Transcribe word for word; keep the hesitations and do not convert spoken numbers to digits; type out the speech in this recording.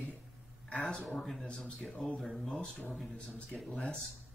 As organisms get older, most organisms get less.